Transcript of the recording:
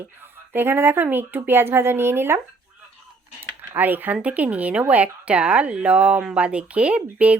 তো এখানে দেখো আমি একটু পেঁয়াজ ভাজা নিয়ে নিলাম, আর এখান থেকে নিয়ে নেবো একটা লম্বা দেখে বেগুন।